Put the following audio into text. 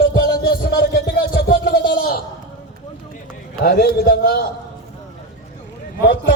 రూపాయలు అందిస్తున్నారు. గట్టిగా చప్పట్లు కొట్టాలా. అదే విధంగా మొత్తం.